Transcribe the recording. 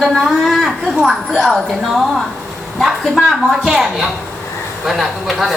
กันนะ คือฮ้อนคือเอาแต่นอ ยับขึ้นมาหมอแคน เดี๋ยว เพิ่นน่ะคือบ่ทันได